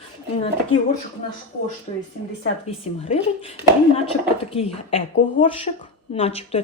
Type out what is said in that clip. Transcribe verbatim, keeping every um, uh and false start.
М, Такий горшик у нас коштує сімдесят вісім гривень. Він начебто такий еко-горшик, начебто.